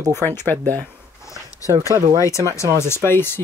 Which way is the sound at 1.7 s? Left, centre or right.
Right.